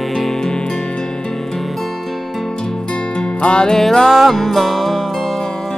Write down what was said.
Hare Rama.